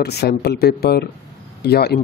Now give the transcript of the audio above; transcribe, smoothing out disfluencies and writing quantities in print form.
Sample paper या।